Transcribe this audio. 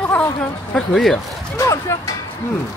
好好吃，还可以，很好吃。嗯。